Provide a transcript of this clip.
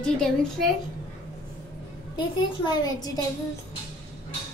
Vegetables, friends. This is my vegetables.